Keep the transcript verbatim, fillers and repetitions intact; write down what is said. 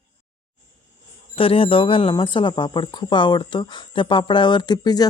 तर ह्या दोघांना मसाला पापड खूप आवडतो. त्या पापडावरती पिझ्झा.